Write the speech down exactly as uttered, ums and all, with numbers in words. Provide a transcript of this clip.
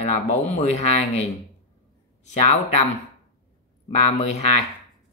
Là bốn mươi hai nghìn sáu trăm ba mươi hai.